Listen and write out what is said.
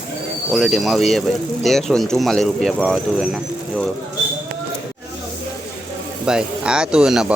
ક્વોલિટીમાં આવી છે ભાઈ. 1344 રૂપિયા ભાવ તુવેરના. જો ભાઈ, આ તુવેરના ભાવ.